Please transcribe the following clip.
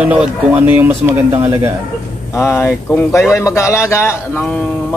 Nanonood kung ano yung mas magandang alagaan. Ay, kung kayo ay mag-aalaga ng